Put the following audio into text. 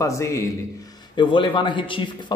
Fazer ele. Eu vou levar na retífica e falar.